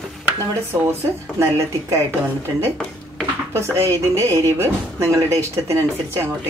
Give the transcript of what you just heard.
നമ്മുടെ സോസ് നല്ല തിക്കായിട്ട് വന്നിട്ടുണ്ട്. അപ്പോൾ ഇതിന്റെ എരിവ് നിങ്ങളുടെ ഇഷ്ടത്തിനനുസരിച്ച് അങ്ങോട്ടും.